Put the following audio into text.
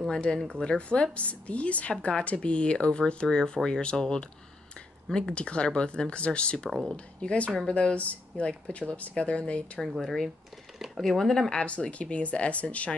London Glitterflips. These have got to be over 3 or 4 years old. I'm gonna declutter both of them because they're super old. You guys remember those? You like put your lips together and they turn glittery. Okay, one that I'm absolutely keeping is the Essence Shine.